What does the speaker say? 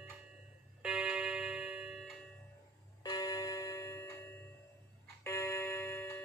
(no speech)